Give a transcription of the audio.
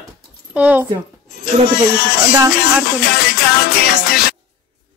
О. Все. Куда ты повесишь? Да, Артур.